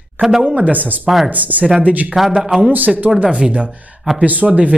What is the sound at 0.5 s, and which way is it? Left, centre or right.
Speech, right.